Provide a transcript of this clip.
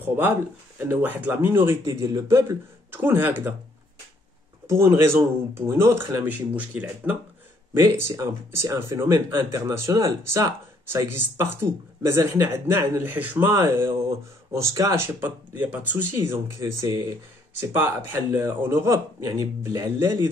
Probable ان واحد la minorité ديال le peuple تكون هكذا pour une raison ou pour une autre. حنا ماشي مشكل عندنا, mais c'est un phénomène international, ça existe partout. مازال حنا عندنا الحشمة, on se cache, y a pas de souci. Donc c'est pas بحال en Europe, يعني بالعلالي.